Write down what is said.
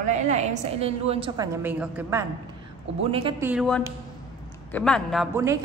Có lẽ là em sẽ lên luôn cho cả nhà mình ở cái bản của Brunelleschi luôn. Cái bản Brunelleschi.